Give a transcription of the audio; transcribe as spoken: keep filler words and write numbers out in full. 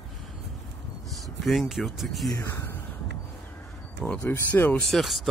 Ступеньки вот такие. Вот, и все, у всех.